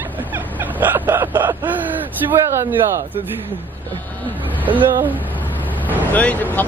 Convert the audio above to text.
시부야 갑니다. 안녕. 저희 이제 밥.